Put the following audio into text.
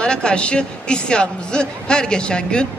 Karşı isyanımızı her geçen gün